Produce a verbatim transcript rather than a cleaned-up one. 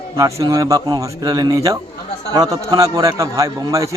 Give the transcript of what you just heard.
নার্সিংহোমে বা কোনো হসপিটালে নিয়ে যাও। ওরা তৎক্ষণাৎ ওর একটা ভাই বোম্বাই ছিল।